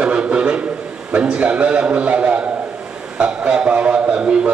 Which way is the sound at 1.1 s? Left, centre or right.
Right.